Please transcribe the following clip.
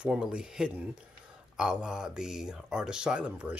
Formerly hidden, a la the Art Asylum version.